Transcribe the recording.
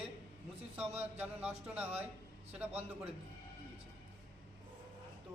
মুসলিম সমাজ যেন নষ্ট না হয় সেটা বন্ধ করে দিয়েছে। তো।